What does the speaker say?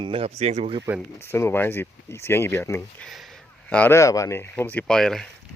นะครับ เสียงสิบ่คือเปิ้น สโนไวท์สิอีกเสียงอีกแบบหนึ่ง เอาเด้อ บาดนี้ผมสิปล่อยละ